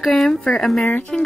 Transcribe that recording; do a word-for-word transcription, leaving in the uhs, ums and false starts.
For American.